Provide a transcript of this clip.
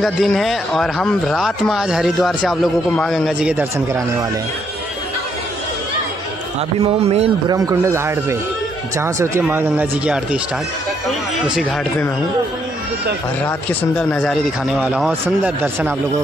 का दिन है और हम रात में आज हरिद्वार से आप लोगों को माँ गंगा जी के दर्शन कराने वाले हैं। अभी मैं हूँ मेन ब्रह्मकुंड घाट पे, जहाँ से होती है माँ गंगा जी की आरती स्टार्ट, उसी घाट पे मैं हूँ और रात के सुंदर नज़ारे दिखाने वाला हूँ और सुंदर दर्शन आप लोगों को।